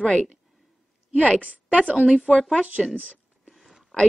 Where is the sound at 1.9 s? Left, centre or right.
Right.